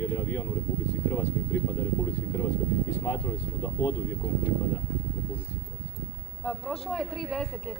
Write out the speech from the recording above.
Jer je avion u Republici Hrvatskoj, pripada Republici Hrvatskoj i smatrali smo da oduvijek on pripada Republici Hrvatskoj. Prošlo je 3 desetljeća.